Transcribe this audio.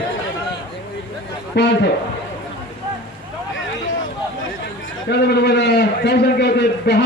5 धावा. त्याचबरोबर धावसंख्या होते 10.